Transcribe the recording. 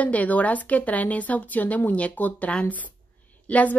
Vendedoras que traen esa opción de muñeco trans. Las